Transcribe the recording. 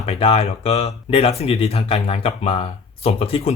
ไปได้แล้วก็ได้รับสิ่งดีๆทางการงานกลับมา สมกับที่คุณ